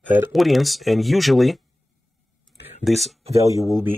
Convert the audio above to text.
AdAudience, and usually this value will be